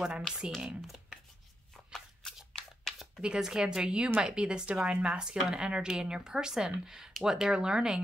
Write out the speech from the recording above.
What I'm seeing. Because Cancer, you might be this divine masculine energy, and your person, what they're learning.